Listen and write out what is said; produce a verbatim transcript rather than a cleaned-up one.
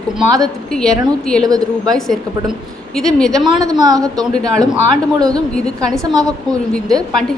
மாதத்திற்கு இருநூத்தி எழுபது ரூபாய் சேர்க்கப்படும். இது மிதமானதாக தோன்றினாலும், ஆண்டு முழுவதும் இது கணிசமாக குவிந்து பண்டிகை.